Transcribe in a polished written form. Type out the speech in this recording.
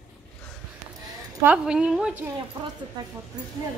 Папа, вы не можете меня просто так вот преследовать.